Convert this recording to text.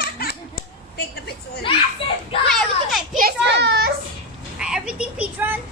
Take the picture. Massive guy. Everything I Peach run. Everything peach run.